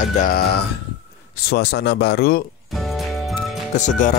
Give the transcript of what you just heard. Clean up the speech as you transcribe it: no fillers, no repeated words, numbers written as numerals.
Ada suasana baru, kesegaran.